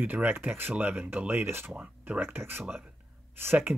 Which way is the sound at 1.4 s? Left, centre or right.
Right.